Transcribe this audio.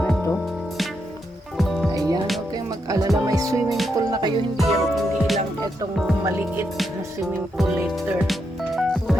Ito. Ayan, huwag kayong mag-alala. May swimming pool na kayo. Hindi lang itong maliit na swimming pool later.